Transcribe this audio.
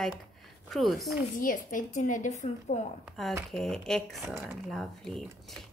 Like Cruz. Cruz, yes, but it's in a different form. Okay, excellent, lovely.